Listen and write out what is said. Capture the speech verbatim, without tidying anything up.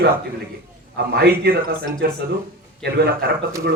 ವ್ಯಾಪ್ತಿಗಳಿಗೆ ಆ ಮಾಹಿತಿ ರಥ ಸಂಚರಿಸೋದು, ಕೆಲವೆಲ್ಲ ಕರಪತ್ರಗಳು.